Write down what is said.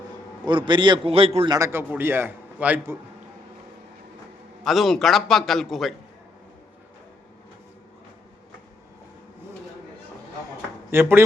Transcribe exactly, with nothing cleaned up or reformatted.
ஒரு பெரிய குகைக்குள் நடக்கக்கூடிய வாய்ப்பு, அதுவும் கடப்பா கல் குகை. எப்படி?